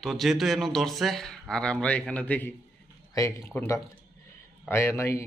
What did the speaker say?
তো যেহেতু এনে ধরছে, আর আমরা এখানে দেখি কোনটা আইএনআই।